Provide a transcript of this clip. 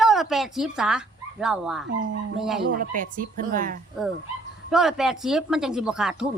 โลละ80ซะเราว่า อ๋อ แม่ใหญ่น่ะ โลละ80เพิ่นว่า เออโลละ80มันจังสิบ่ขาดทุน